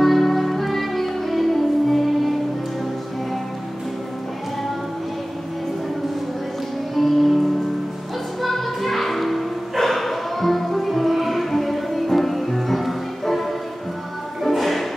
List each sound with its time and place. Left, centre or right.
0.0 s music: centre
7.0 s music: centre